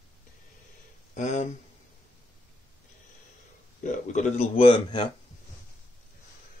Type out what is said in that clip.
Yeah, we've got a little worm here.